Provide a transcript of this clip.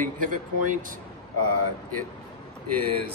Pivot point, it is.